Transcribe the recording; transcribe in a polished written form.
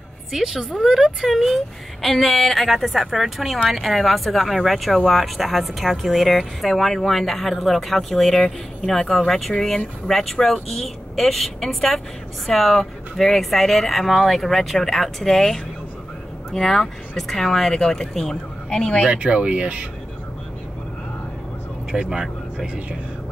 See, it shows a little tummy. And then I got this at Forever 21, and I've also got my retro watch that has a calculator. I wanted one that had a little calculator, you know, like all retro-y-ish and stuff. So very excited. I'm all like retroed out today. You know, just kind of wanted to go with the theme. Anyway. Retro-y-ish. Trademark, Tracy's Journey.